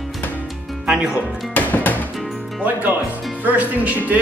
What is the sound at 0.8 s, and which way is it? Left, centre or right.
Speech, centre.